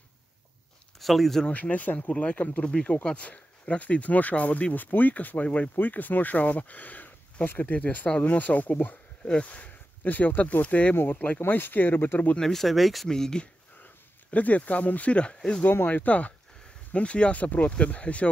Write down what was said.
Salīdzinoši nesen, kur laikam tur bija kaut kāds rakstīts nošāva divus puikas vai puikas nošāva. Paskatieties tādu nosaukumu. Es jau tad to tēmu vot, laikam aizķēru, bet varbūt ne visai veiksmīgi. Redziet, kā mums ir. Es domāju tā, mums ir jāsaprot, kad es jau